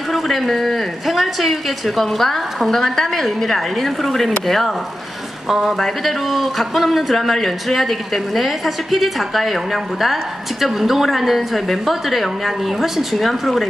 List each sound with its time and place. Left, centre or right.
0.1 s speech: centre